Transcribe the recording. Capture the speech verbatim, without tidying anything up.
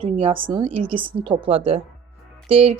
dünyasının ilgisini topladı. Dergi.